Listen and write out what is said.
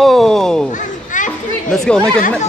Oh! Let's go, Lincoln.